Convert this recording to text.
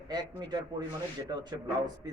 1 metre পরিমাণের, যেটা হচ্ছে ব্লাউজ পিস।